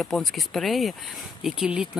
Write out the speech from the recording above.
Японські спіреї, які літно.